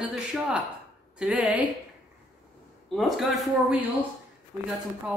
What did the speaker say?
To the shop. Today, well, it's got four wheels. We got some problems.